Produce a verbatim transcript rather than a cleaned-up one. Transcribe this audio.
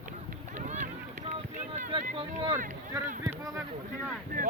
Через дві хвилини починаємо.